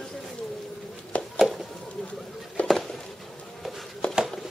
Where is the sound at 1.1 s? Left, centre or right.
Left.